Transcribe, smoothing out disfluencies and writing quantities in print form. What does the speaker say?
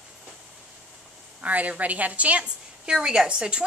All right, everybody had a chance. Here we go. So